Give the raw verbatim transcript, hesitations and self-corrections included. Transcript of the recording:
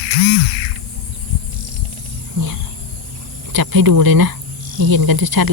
เนี่ย จับให้ดูเลยนะให้เห็นกันชัดๆ